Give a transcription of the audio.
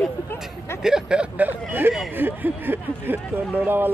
तो नोएडा वाला।